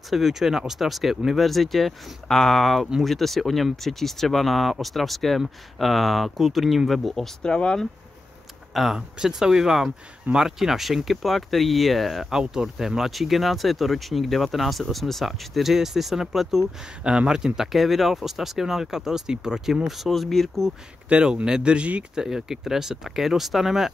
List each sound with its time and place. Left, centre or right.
0.1 s speech: centre
7.4 s speech: centre
8.7 s speech: centre
12.3 s speech: centre
17.0 s speech: centre
17.6 s speech: centre
21.1 s speech: right
22.1 s speech: centre